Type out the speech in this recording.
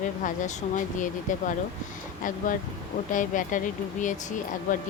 ভাজার সময় দিয়ে দিতে পারো। একবার ওটায় ব্যাটারে ডুবিয়েছি, একবার।